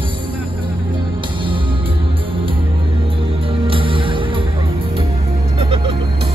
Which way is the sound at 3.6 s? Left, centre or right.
Right.